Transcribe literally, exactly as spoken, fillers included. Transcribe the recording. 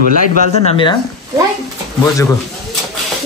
Light बाल्छ नामिरा बोजूको।